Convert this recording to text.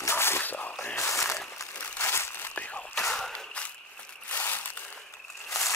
Knock this all down, man. Big old dove.